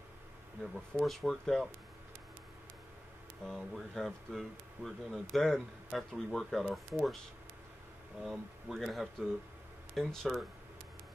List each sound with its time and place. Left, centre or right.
0.9 s speech: centre
3.4 s speech: centre
8.2 s speech: centre